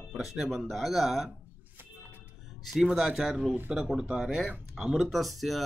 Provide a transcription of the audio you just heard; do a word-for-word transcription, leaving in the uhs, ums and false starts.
ಪ್ರಶ್ನೆ ಬಂದಾಗ ಶ್ರೀಮದಾಚಾರ್ಯರು ಉತ್ತರ ಕೊಡ್ತಾರೆ, ಅಮೃತಸ್ಯ.